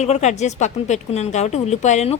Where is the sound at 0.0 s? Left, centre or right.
Left.